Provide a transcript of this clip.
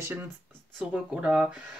zurück oder